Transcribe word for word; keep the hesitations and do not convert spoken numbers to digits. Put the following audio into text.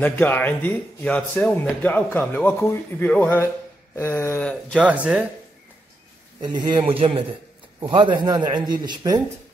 منقعه عندي يابسة ومنقعه وكامله، واكو يبيعوها جاهزة اللي هي مجمده. وهذا هنا عندي الشبنت.